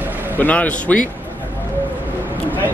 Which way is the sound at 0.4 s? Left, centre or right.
Centre.